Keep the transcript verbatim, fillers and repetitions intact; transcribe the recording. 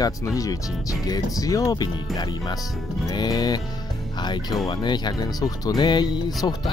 月のにじゅういちにち月曜日になりますね。はい、今日はね、ひゃくえんソフトね、いいソフト。